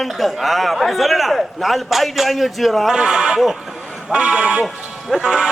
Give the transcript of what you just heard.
அப்படி சொல்லுடா. 4 பாக்கெட் வாங்கி வச்சுக்கிறோம். RS போ, வாங்கி தரேன் போ.